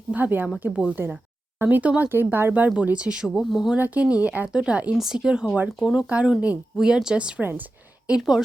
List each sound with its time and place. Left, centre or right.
0.1 s speech: right
0.7 s speech: centre
3.8 s speech: centre